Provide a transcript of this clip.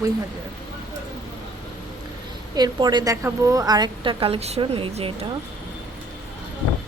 90,000। এরপরে দেখাবো আরেকটা কালেকশন, এই যে এটা।